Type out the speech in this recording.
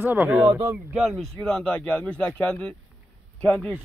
Bakıyor yani. Adam gelmiş, İran'da gelmiş de kendi.